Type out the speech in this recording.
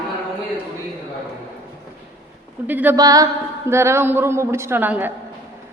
குட்டி சித்தப்பா, இந்த தடவை உங்கள் ரூம்பை பிடிச்சிட்டோம் நாங்கள்.